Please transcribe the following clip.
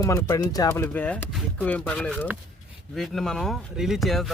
మనకు పడిన చేపలు ఇవే, ఎక్కువ ఏం పడలేదు. వీటిని మనం రిలీజ్ చేద్దాం.